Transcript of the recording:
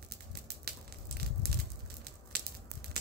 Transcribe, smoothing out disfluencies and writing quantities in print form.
(no speech)